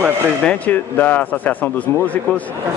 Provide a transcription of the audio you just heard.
É presidente da Associação dos Músicos.